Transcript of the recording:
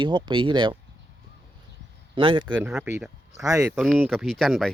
6 ปีที่แล้ว น่าจะเกิน5 ปีแล้วค่ายต้นกระพี้จันไป